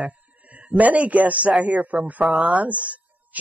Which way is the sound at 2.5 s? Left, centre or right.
Right.